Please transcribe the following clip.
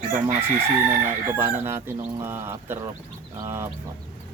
Ibang mga sisiw na ibaba na natin nung after.